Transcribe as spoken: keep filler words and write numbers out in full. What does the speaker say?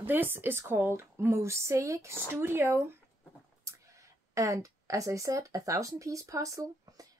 This is called Mosaic Studio, and as I said, a thousand piece puzzle.